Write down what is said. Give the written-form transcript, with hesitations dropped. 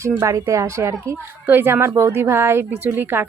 বাড়িতে আসে আর কি। তো এই যে আমার বৌদি ভাই বিচুলি কাট।